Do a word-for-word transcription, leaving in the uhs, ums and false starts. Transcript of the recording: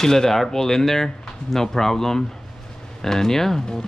She let the árbol in there, no problem. And yeah, we'll